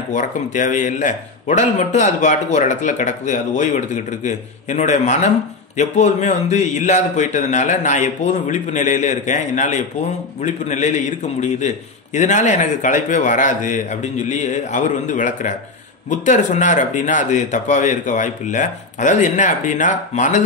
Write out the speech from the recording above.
உறக்கம் தேவையே இல்லை, உடல் மட்டும் அது பாட்டுக்கு ஒரு இடத்துல கிடக்குது, அது ஓய்வு எடுத்துக்கிட்டு இருக்கு. என்னுடைய மனம் எப்போதுமே வந்து இல்லாத போயிட்டதுனால நான் எப்போதும் விழிப்பு நிலையில இருக்கேன், என்னால் எப்போதும் விழிப்பு நிலையில இருக்க முடியுது, இதனால எனக்கு களைப்பே வராது அப்படின்னு சொல்லி அவர் வந்து விளக்குறார். புத்தர் சொன்னார் அப்படின்னா அது தப்பாவே இருக்க வாய்ப்பு இல்லை. அதாவது என்ன அப்படின்னா, மனது